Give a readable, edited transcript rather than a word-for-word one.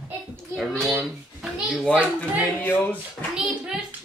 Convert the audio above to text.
Everyone, if you like the videos,